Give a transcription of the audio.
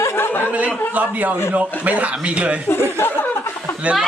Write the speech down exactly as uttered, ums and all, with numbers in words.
ไม่เล่นรอบเดียวพี่นกไม่ถามอีกเลย เล่น